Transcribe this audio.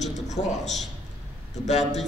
At the cross, the